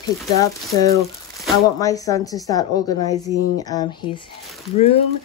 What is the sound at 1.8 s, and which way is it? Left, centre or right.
Speech, centre.